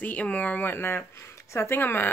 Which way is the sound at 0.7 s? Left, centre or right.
Left.